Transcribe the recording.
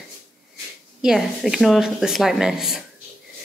Yeah, ignore the slight mess.